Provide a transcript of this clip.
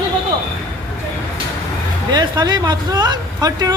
কত? ভেজ থালি মাত্র 40।